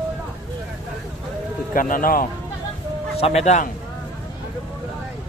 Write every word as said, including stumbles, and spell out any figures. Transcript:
Ikan ano, samedang.